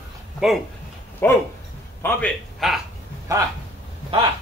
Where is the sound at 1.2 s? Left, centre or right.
Centre.